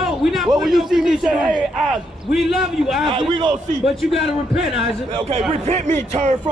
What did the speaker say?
We not. Well, when you see me say, hey, Isaac. We love you, Isaac. All right, we gonna see. But you gotta repent, Isaac. Okay, repent me, turn from.